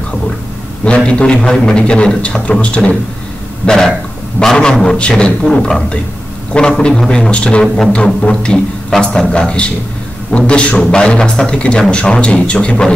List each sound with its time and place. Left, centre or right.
0.8 s a man's voice: left
3.6 s a man's voice: centre
6.8 s a man's voice: centre